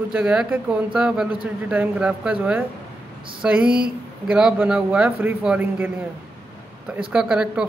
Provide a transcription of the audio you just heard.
पूछा गया कि कौन सा velocity time graph का जो है सही ग्राफ बना हुआ है फ्री फॉलिंग के लिए, तो इसका करेक्ट।